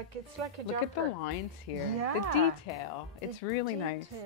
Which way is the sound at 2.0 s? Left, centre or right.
Right.